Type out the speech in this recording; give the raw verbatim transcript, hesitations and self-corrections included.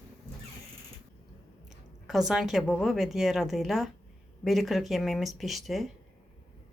Kazan kebabı ve diğer adıyla beli kırık yemeğimiz pişti.